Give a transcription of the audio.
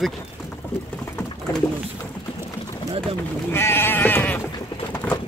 Hayırlı olsun. Nereden buldun bunu?